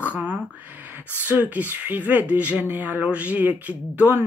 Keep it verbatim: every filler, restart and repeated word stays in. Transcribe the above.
Ceux qui suivaient des généalogies et qui donnaient